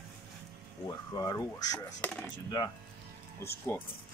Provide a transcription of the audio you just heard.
Ой, хорошая, смотрите, да? Вот сколько.